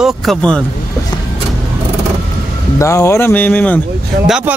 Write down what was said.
Louca, mano. Da hora mesmo, hein, mano. Dá pra